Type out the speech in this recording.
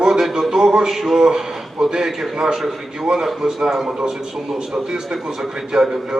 Приводить до того, що по деяких наших регіонах ми знаємо досить сумну статистику закриття бібліотек.